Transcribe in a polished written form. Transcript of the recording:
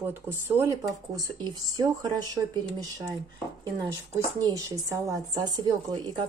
Щепотку соли по вкусу и все хорошо перемешаем. И наш вкуснейший салат со свеклой и